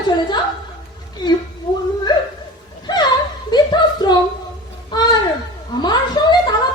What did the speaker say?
চলে যাও। কি বললে? হ্যাঁ, বৃদ্ধাশ্রম। আর আমার সঙ্গে তারা।